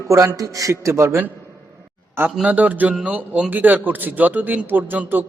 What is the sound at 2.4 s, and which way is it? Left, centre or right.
A man's voice, right.